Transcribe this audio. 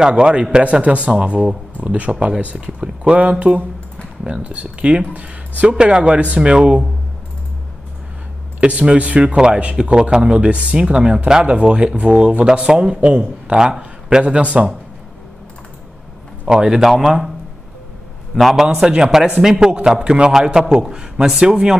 Agora, e prestem atenção, ó, deixa eu apagar isso aqui por enquanto, menos esse aqui. Se eu pegar agora esse meu Sphere Collide e colocar no meu D5, na minha entrada, vou dar só um on, tá? Presta atenção. Ó, ele dá uma balançadinha. Parece bem pouco, tá? Porque o meu raio tá pouco. Mas se eu vim